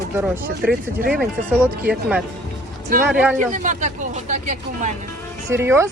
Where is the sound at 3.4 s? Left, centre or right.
Right.